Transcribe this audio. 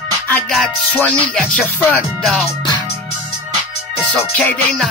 I got 20 at your front door. It's okay, they not.